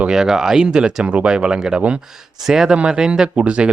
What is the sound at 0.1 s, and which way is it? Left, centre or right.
Speech, centre.